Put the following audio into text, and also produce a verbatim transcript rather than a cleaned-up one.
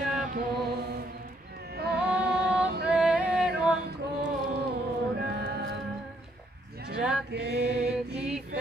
Amor, obrero ancora, già che ti.